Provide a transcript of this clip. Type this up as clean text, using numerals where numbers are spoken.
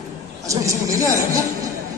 अच्छा, किसी को लेने आए हैं?